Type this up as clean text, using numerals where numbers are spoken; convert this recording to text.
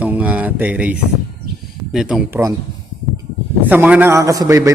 Itong terrace nitong front. Sa mga nakakasubaybay.